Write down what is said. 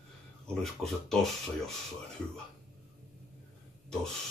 Olisiko se tossa jossain hyvä? Tossa.